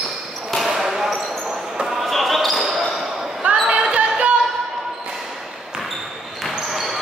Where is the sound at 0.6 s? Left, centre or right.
Centre.